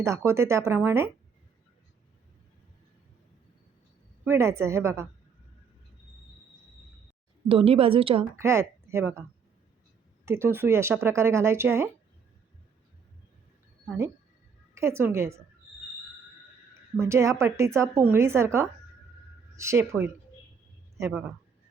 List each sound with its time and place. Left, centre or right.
0.0 s a woman's voice: centre
4.3 s a woman's voice: centre
7.4 s a woman's voice: right
8.3 s a woman's voice: centre
10.2 s a woman's voice: centre
13.8 s a woman's voice: centre
17.0 s a woman's voice: centre